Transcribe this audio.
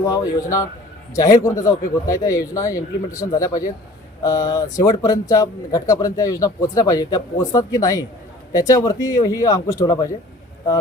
किंवा योजना जाहीर करून त्याचा उपयोग होत नाही. त्या योजना इम्प्लिमेंटेशन झाल्या पाहिजेत. शेवटपर्यंतच्या घटकापर्यंत त्या योजना पोचल्या पाहिजेत. त्या पोचतात की नाही त्याच्यावरती ही अंकुश ठेवला पाहिजे.